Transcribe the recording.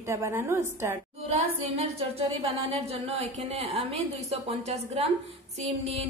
এটা বানানো স্টার্ট। বন্ধুরা, সিমের চচ্চড়ি বানানোর জন্য এখানে আমি 250 গ্রাম সিম নিয়ে।